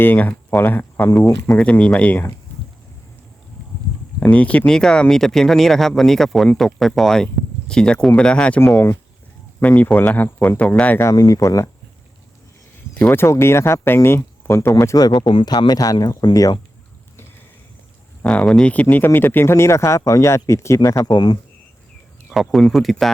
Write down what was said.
องครับพอแล้วฮะความรู้มันก็จะมีมาเองครับ อันนี้คลิปนี้ก็มีแต่เพียงเท่านี้แหละครับ วันนี้ก็ฝนตกปล่อยๆฉีดยาคุมไปแล้ว5 ชั่วโมง ไม่มีผลแล้วครับ ฝนตกได้ก็ไม่มีผลละ ถือว่าโชคดีนะครับ แปลงนี้ฝนตกมาช่วยเพราะผมทำไม่ทันครับคนเดียว วันนี้คลิปนี้ก็มีแต่เพียงเท่านี้แหละครับขออนุญาตปิดคลิปนะครับผม ขอบคุณผู้ติดตาม